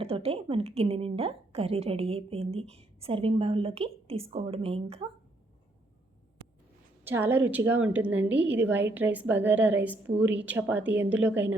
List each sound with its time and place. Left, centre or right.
0.0 s a woman's voice: right
7.0 s a woman's voice: centre